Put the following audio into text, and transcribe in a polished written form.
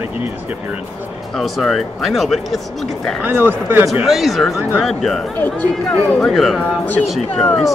You need to skip your intro. Oh, sorry. I know, but it's look at that. I know, it's the bad guy. It's Razor. It's the bad guy. Hey, Chico. Look at him. Look at Chico. He's